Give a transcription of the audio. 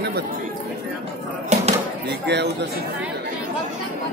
बच्ची ठीक है उधर से।